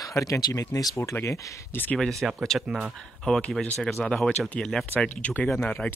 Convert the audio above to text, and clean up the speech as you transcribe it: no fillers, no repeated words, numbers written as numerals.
हर कैंची में इतने सपोर्ट लगे हैं जिसकी वजह से आपका छत ना हवा की वजह से अगर ज़्यादा हवा चलती है लेफ्ट साइड झुकेगा ना राइट।